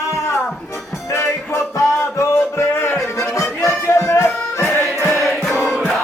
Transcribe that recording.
Hej, chłopa dobrego, jedziemy! Hej, hej, hurra!